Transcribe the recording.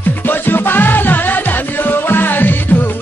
Òṣùpá lọ́rẹ́ dàmí ó wá ìdùn.